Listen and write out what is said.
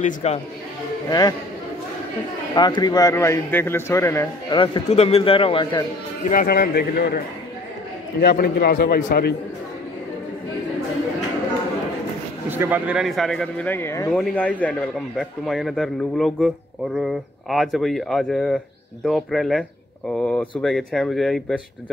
इसका है आखिरी बार भाई देख ले छोरे ने। अरे फिर तू तो मिलता रहूँगा, खैर क्लास वाला देख लो। और ये अपनी क्लास है भाई सारी, उसके बाद मेरा नहीं सारे का तो मिलेंगे। Good morning guys and welcome back to my another new vlog। और आज भाई आज 2 अप्रैल है और सुबह के 6 बजे आई बेस्ट।